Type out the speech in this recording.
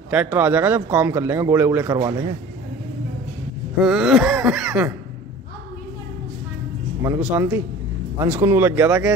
Tractor आ जाएगा जब काम कर लेंगे, गोले वोले करवा लेंगे। मन को शांति। अंश को नू लग गया था कि।